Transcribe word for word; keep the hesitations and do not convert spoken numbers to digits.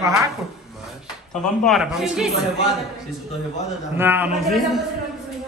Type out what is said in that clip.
Barraco? Então vamos embora, vamos. Você escutou a revoada? Você escutou a revoada? Não, não vi.